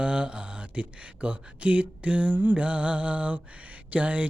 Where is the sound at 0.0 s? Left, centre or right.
Right.